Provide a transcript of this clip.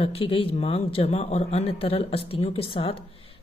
रखी गई मांग जमा और अन्य तरल अस्थियों के साथ।